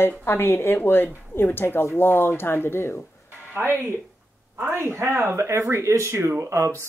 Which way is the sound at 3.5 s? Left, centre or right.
Right.